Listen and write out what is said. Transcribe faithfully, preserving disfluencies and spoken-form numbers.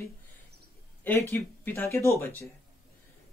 एक ही पिता के दो बच्चे।